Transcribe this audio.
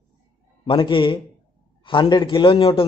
మనకి 100 kilo Newton.